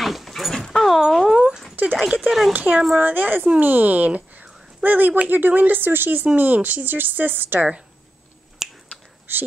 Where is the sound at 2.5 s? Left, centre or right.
Right.